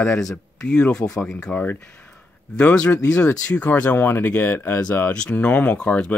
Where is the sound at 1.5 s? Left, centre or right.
Left.